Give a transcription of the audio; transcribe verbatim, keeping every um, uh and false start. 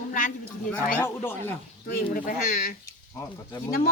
ร้านที่ไปกินอยู่ไส อุดรแล้ว ตัวเองบ่ได้ไปหา กินน้ำ